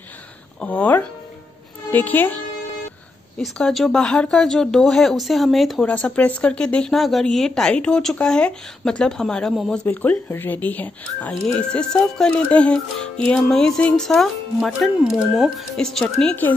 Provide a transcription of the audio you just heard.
और देखिए इसका जो बाहर का जो डो है उसे हमें थोड़ा सा प्रेस करके देखना, अगर ये टाइट हो चुका है मतलब हमारा मोमोज बिल्कुल रेडी है। आइए इसे सर्व कर लेते हैं। ये अमेजिंग सा मटन मोमो इस चटनी के।